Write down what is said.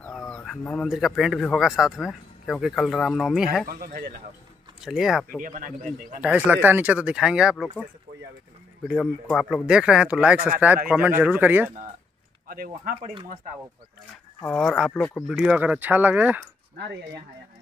और हनुमान मंदिर का पेंट भी होगा साथ में, क्योंकि कल रामनवमी है। चलिए आप लोग टाइल्स लगता है नीचे तो दिखाएंगे आप लोग को। वीडियो को आप लोग देख रहे हैं तो like subscribe comment जरूर करिए। अरे वहाँ पर ही मस्त आवो फोटो। और आप लोग को वीडियो अगर अच्छा लगे ना रे यहाँ।